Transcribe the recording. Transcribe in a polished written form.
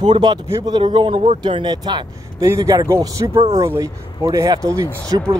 What about the people that are going to work during that time? They either got to go super early or they have to leave super